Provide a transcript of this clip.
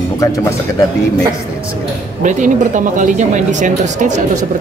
Bukan cuma sekedar di main stage gitu. Berarti ini pertama kalinya main di center stage atau seperti